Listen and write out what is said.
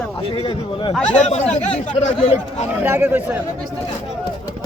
আগে কইছেন।